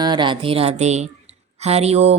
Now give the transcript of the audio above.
Radhe Radhe. Hari Om.